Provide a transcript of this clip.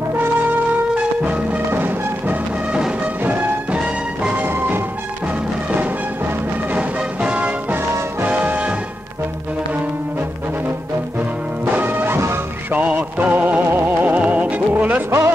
Chantons pour le sport.